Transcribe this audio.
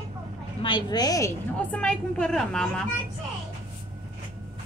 Mai vrei? O să mai cumpărăm, mama.